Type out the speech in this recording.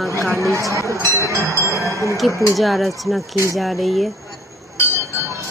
काली जी, उनकी पूजा अर्चना की जा रही है।